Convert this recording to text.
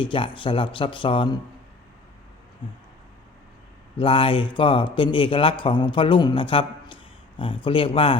จะสลับซับซ้อน ลายก็เป็นเอกลักษณ์ของหลวงพ่อลุ่งนะครับ เขาเรียกว่า